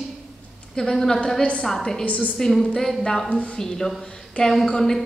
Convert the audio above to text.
Che vengono attraversate e sostenute da un filo, che è un connettore.